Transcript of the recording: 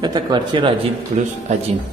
Это квартира 1+1.